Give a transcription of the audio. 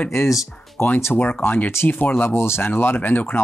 It is going to work on your T4 levels, and a lot of endocrinologists.